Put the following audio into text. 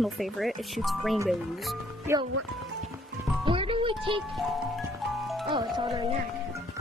Favorite, it shoots rainbows. Yo, where do we take? Oh, it's on our neck.